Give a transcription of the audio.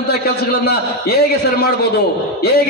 ಕೆಲಸಗಳನ್ನ ಹೇಗೆ ಸರಿ ಮಾಡ್ಬೋದು, ಹೇಗೆ.